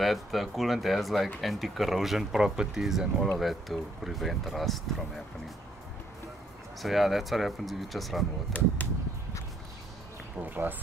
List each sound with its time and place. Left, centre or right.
0.0 s speech: centre
6.8 s speech: centre
8.5 s speech: left
10.4 s speech: right